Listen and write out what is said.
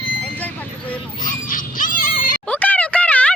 Enjoy பண்ணிட்டு போயிடணும். உட்காரு உட்காரு.